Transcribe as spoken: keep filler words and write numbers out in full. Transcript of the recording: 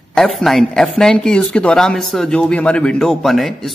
F nine F nine के use के द्वारा हम इस जो भी हमारे विंडो ओपन है इस।